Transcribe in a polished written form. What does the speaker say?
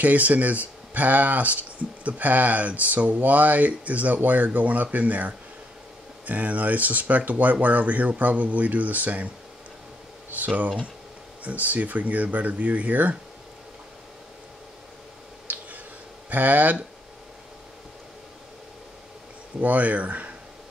Casing is past the pads, so why is that wire going up in there? And I suspect the white wire over here will probably do the same. So let's see if we can get a better view here. Pad, wire.